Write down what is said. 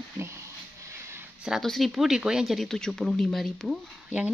Nih. 100.000 digoyang jadi 75.000. Yang ini.